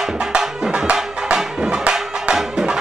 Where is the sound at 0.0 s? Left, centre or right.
Centre.